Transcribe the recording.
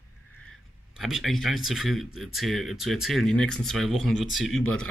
Habe ich eigentlich gar nicht zu viel zu erzählen. Die nächsten 2 Wochen wird es hier über